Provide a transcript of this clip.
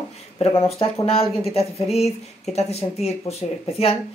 Pero cuando estás con alguien que te hace feliz, que te hace sentir pues especial.